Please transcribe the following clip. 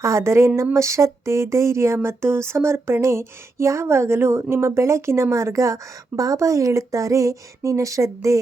ಆದರೆ ನಮ್ಮ ಶ್ರದ್ಧೆ, ಧೈರ್ಯ ಮತ್ತು ಸಮರ್ಪಣೆ ಯಾವಾಗಲೂ ನಿಮ್ಮ ಬೆಳಕಿನ ಮಾರ್ಗ. ಬಾಬಾ ಹೇಳುತ್ತಾರೆ, ನಿನ್ನ ಶ್ರದ್ಧೆ.